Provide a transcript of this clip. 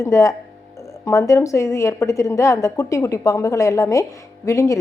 இந்த மந்திரம் செய்து ஏற்படுத்தியிருந்த அந்த குட்டி குட்டி பாம்புகளை எல்லாமே விழுங்கிருச்சு.